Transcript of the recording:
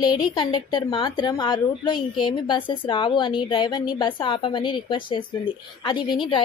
Lady conductor మాత్రం ఆ రూట్లో ఇంకేమి బస్సెస్ రావు అని డ్రైవర్ని బస్సు ఆపమని రిక్వెస్ట్ చేస్తుంది. అది విని.